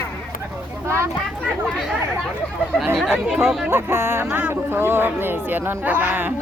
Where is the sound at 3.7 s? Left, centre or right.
Right.